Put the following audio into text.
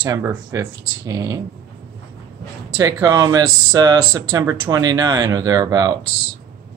September 15. Take home is September 29 or thereabouts.